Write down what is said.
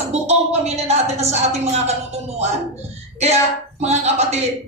Buong pamilya natin at sa ating mga kanununuan. Kaya, mga kapatid,